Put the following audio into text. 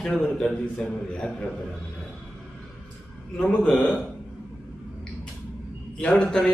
ಹೇಳಿದ್ರು ಕರ್ಜಗಿ ಸಾಹೇಬರು ಯಾಕೆ ಹೇಳ್ತಾರೆ ಅಂದರೆ, ನಮಗೆ ಎರಡು ತಲೆ.